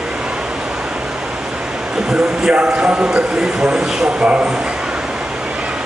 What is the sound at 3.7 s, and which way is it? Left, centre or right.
Speech, centre.